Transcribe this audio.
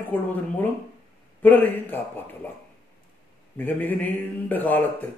கொள்வதன் மூலம் பிறரையும் காப்பாற்றலாம். மிக மிக நீண்ட காலத்திற்கு.